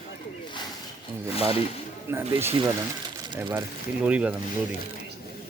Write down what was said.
এই যে বাড়ি না দেশি বাদাম, এবার কি লরি বাদাম, লরি।